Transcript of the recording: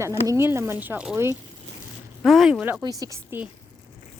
Naningil naman siya, oy. Ay, wala ko'y 60.